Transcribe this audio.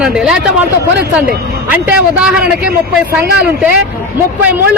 లేకపోతే వాళ్ళతో కొనిచ్చండి. అంటే ఉదాహరణకి 30 సంఘాలుంటే 33.